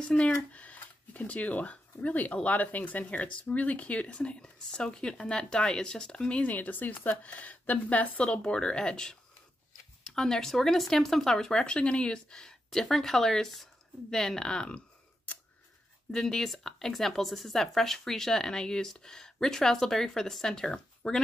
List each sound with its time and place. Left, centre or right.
0.0 s speech: centre
16.1 s speech: centre